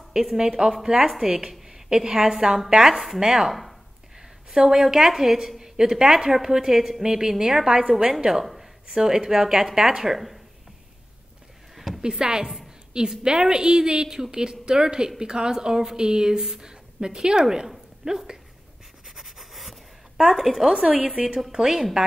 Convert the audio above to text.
it's made of plastic, it has some bad smell. So when you get it, you'd better put it maybe nearby the window, so it will get better. Besides, it's very easy to get dirty because of its material. Look. But it's also easy to clean by